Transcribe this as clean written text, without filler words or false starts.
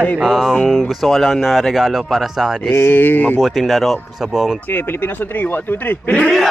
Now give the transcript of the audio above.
Ang gusto ko lang na regalo para sa akin is mabuting laro sa buong Okay, Pilipinas on 3, 1, 2, 3.